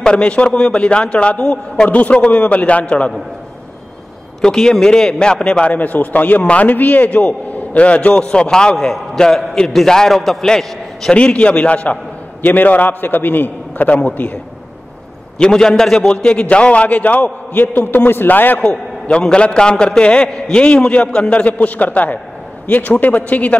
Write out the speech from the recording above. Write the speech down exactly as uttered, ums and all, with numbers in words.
परमेश्वर को भी मैं बलिदान चढ़ा दूं और दूसरों को भी मैं बलिदान चढ़ा दूं, क्योंकि ये मेरे, मैं अपने बारे में सोचता हूं। ये मानवीय जो जो स्वभाव है, desire of the flesh, शरीर की अभिलाषा, ये मेरे और आपसे कभी नहीं खत्म होती है। ये मुझे अंदर से बोलती है कि जाओ आगे जाओ, ये तुम तुम इस लायक हो। जब हम गलत काम करते हैं, यही मुझे अब अंदर से पुश करता है। ये एक छोटे बच्चे की तरह।